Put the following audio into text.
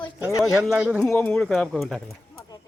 सगळं घ्यायला लागलो तर मग मूड खराब करून टाकला.